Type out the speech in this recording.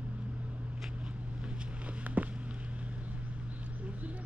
(no speech)